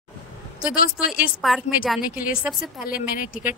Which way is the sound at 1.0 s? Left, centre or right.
Left.